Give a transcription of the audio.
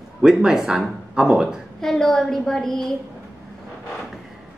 With my son Amod. Hello everybody.